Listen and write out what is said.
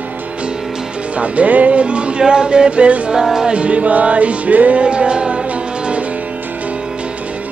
Sabendo que a tempestade vai chegar.